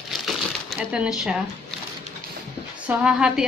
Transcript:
Ito na siya. So, hahati.